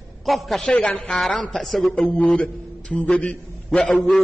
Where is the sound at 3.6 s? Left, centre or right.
Centre.